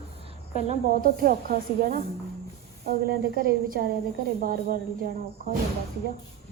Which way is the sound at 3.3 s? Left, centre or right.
Right.